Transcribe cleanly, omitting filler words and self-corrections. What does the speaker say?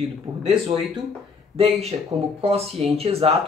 Por 18, deixa como quociente exato.